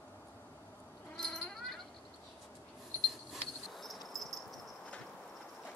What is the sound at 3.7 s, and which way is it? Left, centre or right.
Cricket, centre.